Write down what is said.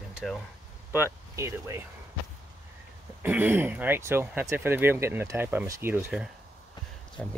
Can tell. But either way. Alright, so that's it for the video. I'm getting attacked by mosquitoes here. So I'm